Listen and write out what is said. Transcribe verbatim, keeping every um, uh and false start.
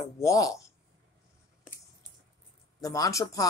Wall. The Montrapod.